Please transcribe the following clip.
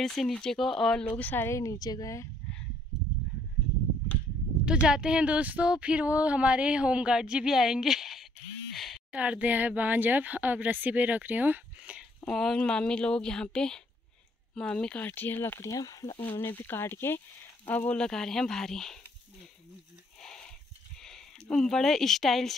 से नीचे को और लोग सारे नीचे गए। तो जाते हैं दोस्तों, फिर वो हमारे होम गार्ड जी भी आएंगे। काट दिया है बांझ, अब रस्सी पे रख रही हूँ। और मामी लोग यहाँ पे, मामी काट रही है लकड़ियाँ, उन्होंने भी काट के अब वो लगा रहे हैं भारी बड़े स्टाइल से।